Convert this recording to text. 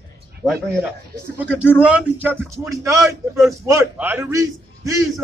Right, bring it up. It's the book of Deuteronomy, chapter 29 and verse 1. Right. It reads, these